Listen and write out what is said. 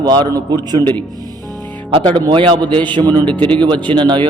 వారును కూర్చుండిరి. అతడు మోయాబు దేశము నుండి తిరిగి వచ్చిన.